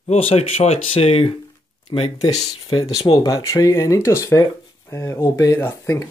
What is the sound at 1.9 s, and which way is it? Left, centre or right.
Speech, left.